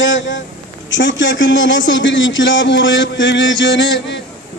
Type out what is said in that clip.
Çok yakında nasıl bir inkılaba uğrayıp devrileceğini.